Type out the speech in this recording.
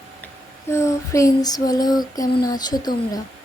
তো ফ্রেন্ডস বলো, কেমন আছো তোমরা?